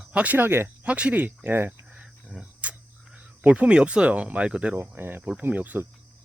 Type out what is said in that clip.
확실하게, 확실히, 예. 볼품이 없어요. 말 그대로. 예, 볼품이 없어.